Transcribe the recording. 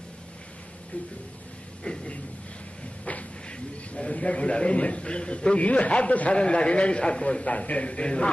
So you have to surrender in any circumstance.